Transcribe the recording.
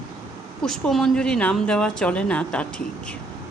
পুষ্পমঞ্জরি নাম দেওয়া চলে না তা ঠিক।